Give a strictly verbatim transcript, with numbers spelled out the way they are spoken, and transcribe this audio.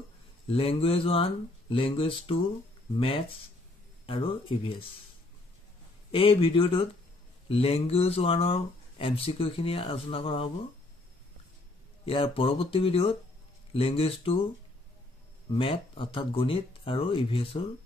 Language one, language two, maths আৰু E V S. এই ভিডিঅ'টোত লেংগুৱেজ ওৱানৰ এম চি কিউখিনি আলোচনা কৰা হ'ব। ইয়াৰ পৰৱৰ্তী ভিডিঅ'ত language two, math অৰ্থাৎ গণিত আৰু ই ভি এছৰ।